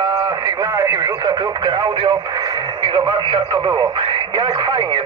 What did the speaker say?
Signale ci wrzucę próbkę audio i zobaczcie, jak to było. Jak fajnie.